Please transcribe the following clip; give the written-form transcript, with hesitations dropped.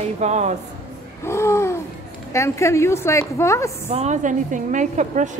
Vase. And can use like vase? Vase, anything, makeup brushes.